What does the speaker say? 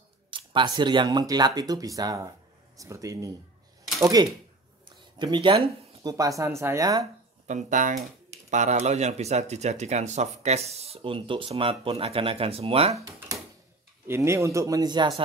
Pasir yang mengkilat itu bisa seperti ini. Oke, demikian kupasan saya tentang paralon yang bisa dijadikan softcase untuk smartphone agan-agan semua. Ini untuk mensiasati.